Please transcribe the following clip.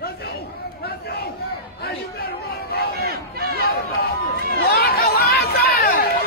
Let's go! Let's go! Hey, you better run him over! Run him over! Walk Elijah!